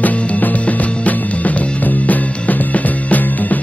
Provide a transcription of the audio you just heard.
(no speech)